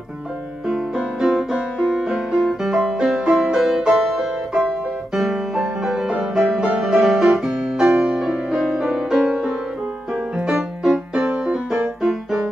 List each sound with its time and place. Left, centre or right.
0.7 s music: centre
10.8 s music: centre
12.0 s music: centre